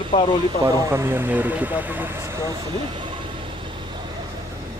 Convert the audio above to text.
Parou ali para um caminhoneiro que Descanso ali.